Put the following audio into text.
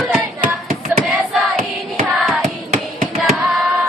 Na sa mesa inihain ni Ina.